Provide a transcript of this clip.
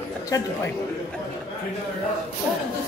Church pipe.